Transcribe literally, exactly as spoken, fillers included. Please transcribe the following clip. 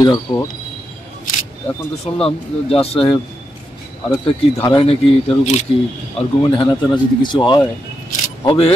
ফেরার পর এখন তো শুনলাম জাজ সাহেব আরেকটা কি ধারায় নাকি এটার উপর কি আর্গুমেন্ট হেনা তেনা যদি কিছু হয় হবে।